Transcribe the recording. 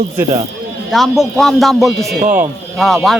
এটা দাম কম দাম বলতেছে। কম। হ্যাঁ।